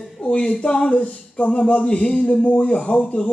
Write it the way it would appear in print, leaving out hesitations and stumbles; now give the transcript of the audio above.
Oriëntalis kan dan wel die hele mooie houten.